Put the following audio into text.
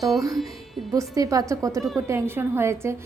তো বুঝতেই পারছো কতটুকু টেনশন হয়েছে।